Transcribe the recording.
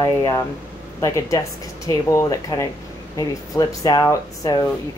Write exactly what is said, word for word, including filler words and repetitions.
A, um, like a desk table that kind of maybe flips out so you